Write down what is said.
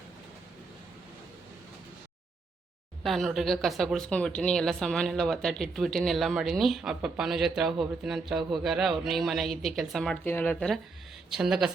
ನಾನು ನೋಡ್ರಿ ಈಗ ಕಸ ಗುಡಿಸ್ಕೊಂಡ್ಬಿಟ್ಟಿನಿ, ಎಲ್ಲ ಸಾಮಾನೆಲ್ಲ ಒತ್ತಾಟಿ ಇಟ್ಬಿಟ್ಟಿನಿ, ಎಲ್ಲ ಮಾಡೀನಿ. ಅವ್ರ ಪಪ್ಪಾನು ಜೊತೆ ಹೋಗ್ಬಿಡ್ತೀನಿ ಅಂತ ಹೋಗ್ಯಾರ. ಅವ್ರನ್ನ ಈಗ ಮನ್ಯಾಗಿದ್ದೆ ಕೆಲಸ ಮಾಡ್ತೀನಿ ಅಲ್ಲತ್ತಾರ. ಚಂದ ಕಸ.